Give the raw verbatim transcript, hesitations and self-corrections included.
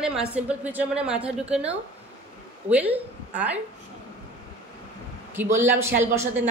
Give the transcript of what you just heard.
মানে simple future মানে মাথায় ঢুকে নাও উইল আর কি বললাম? শ্যাল বসাতে।